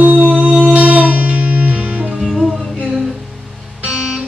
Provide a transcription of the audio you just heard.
Ooh, yeah.